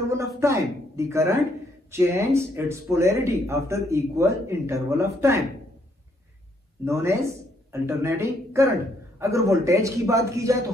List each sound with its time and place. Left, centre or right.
0.1 s a man's voice: centre
6.8 s speech: centre